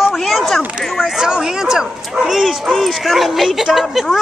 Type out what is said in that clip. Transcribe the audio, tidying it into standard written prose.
Handsome. You are so handsome. Please, please come and meet Bruce.